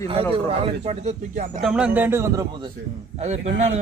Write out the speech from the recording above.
ஒரு ஆளை நிப்பாட்டி தூக்கி அந்த விட்டோம்னா இந்த எண்டுக்கு வந்துட போகுது. அது பெண்ணாள்.